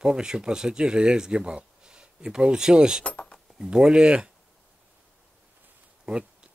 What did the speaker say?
помощью пассатижа я изгибал. И получилось более вот.